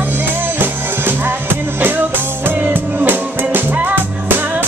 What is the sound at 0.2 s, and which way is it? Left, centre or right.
Music, right.